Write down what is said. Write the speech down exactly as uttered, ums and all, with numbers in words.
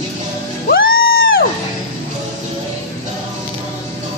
Woo!